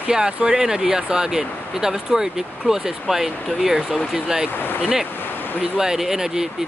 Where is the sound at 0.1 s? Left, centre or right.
Centre.